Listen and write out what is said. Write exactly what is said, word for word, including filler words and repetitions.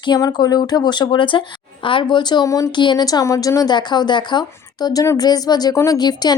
আমার কোলে উঠে বসে পড়েছে আর বলছে, ওমন কী এনেছো আমার জন্য, দেখাও দেখাও। তোর জন্য ড্রেস বা যে কোনো গিফটই।